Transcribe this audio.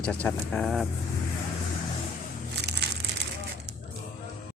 ชัดๆนะครับ